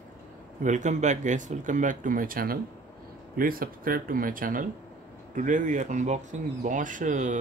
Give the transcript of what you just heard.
Welcome back guys, welcome back to my channel. Please subscribe to my channel. Today we are unboxing Bosch.